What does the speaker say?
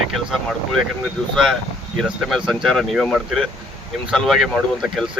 ಕೆಲಸ ಮಾಡ್ಕೊಳ್ಳಿ. ಯಾಕಂದ್ರೆ ದಿವಸ ಈ ರಸ್ತೆ ಮೇಲೆ ಸಂಚಾರ ನೀವೇ ಮಾಡ್ತೀರಿ, ನಿಮ್ಮ ಸಲುವಾಗಿ ಮಾಡುವಂಥ ಕೆಲಸ.